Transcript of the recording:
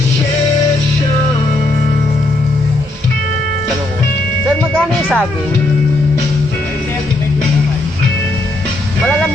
Tanong ko nga. Sir, magkano yung saging? Malalam.